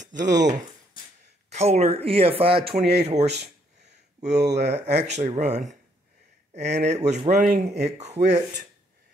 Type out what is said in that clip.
The little Kohler EFI 28 horse will actually run. And it was running, it quit.